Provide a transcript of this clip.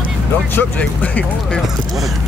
Don't trip, Jay.